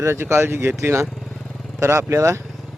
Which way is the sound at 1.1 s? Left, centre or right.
Centre.